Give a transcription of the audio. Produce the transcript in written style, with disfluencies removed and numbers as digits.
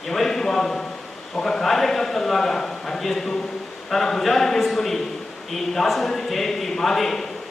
ఎవరికి వారు ఒక కార్యకర్తల్లాగా పనిచేస్తూ తన భుజాన్ని వేసుకుని ఈ దాశరథి జయంతి మాదే.